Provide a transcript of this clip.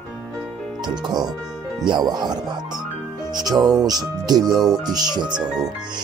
Tylko miała harmat. Wciąż dymią i świecą.